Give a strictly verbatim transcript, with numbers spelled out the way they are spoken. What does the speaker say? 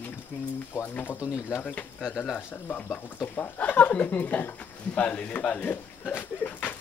Kuan mo ko to nila kay kadalasan baba ko to pa. Pali ni pali.